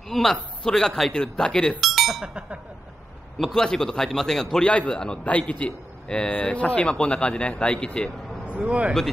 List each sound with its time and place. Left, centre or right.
0.1 s a man's voice: centre
1.8 s clink: centre
2.2 s speech: centre
3.3 s a man's voice: centre
8.5 s speech: right